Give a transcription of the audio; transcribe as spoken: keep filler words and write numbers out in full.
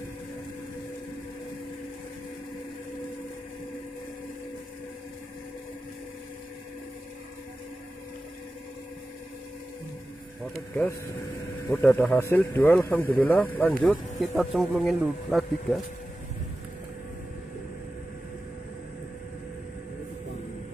Oke guys, udah ada hasil dua, alhamdulillah. Lanjut kita cemplungin lagi guys.